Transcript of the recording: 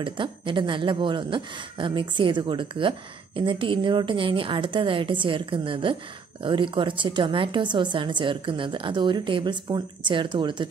കൊടുത്താം. എന്നിട്ട് നല്ലപോലെ ഒന്ന് മിക്സ് ചെയ്ത് കൊടുക്കുക. എന്നിട്ട് ഇതിലോട്ട് ഞാൻ ഇനി അടുത്തതായിട്ട് ചേർക്കുന്നത് ഒരു കുറച്ച് ടൊമാറ്റോ സോസാണ് ചേർക്കുന്നത്. അത് 1 ടേബിൾ സ്പൂൺ ചേർത്ത് കൊടുത്തിട്ടുണ്ട്.